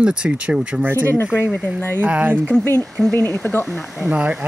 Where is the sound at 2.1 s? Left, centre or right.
Right.